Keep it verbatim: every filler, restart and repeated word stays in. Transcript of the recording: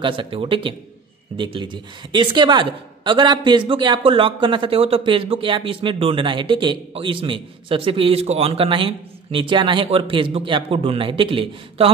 कर सकते हो, ठीक है, देख लीजिए। इसके बाद अगर आप फेसबुक ऐप को लॉक करना चाहते हो तो फेसबुक ऐप इसमें ढूंढना है, ठीक है। और इसमें सबसे पहले इसको ऑन करना है, नीचे आना है और फेसबुक ऐप को ढूंढना है, ठीक है। तो हम।